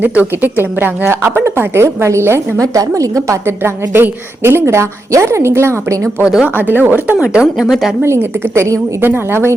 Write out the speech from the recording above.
தூக்கிட்டு கிளம்புறாங்க. அப்படின்னு பார்த்து வழியில நம்ம தர்மலிங்கம் பார்த்துடுறாங்க. டேய் நில்லுங்கடா, யாரா நீங்களா அப்படின்னு போதும். அதுல ஒருத்த மட்டும் நம்ம தர்மலிங்கத்துக்கு தெரியும். இதனால அவன்